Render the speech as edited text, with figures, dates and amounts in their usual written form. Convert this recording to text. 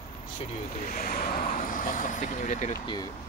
主流というか、爆発的に売れてるっていう。